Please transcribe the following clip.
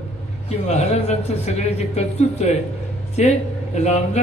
की महाराजांचं सगळे जे कर्तृत्व आहे ते रामदास.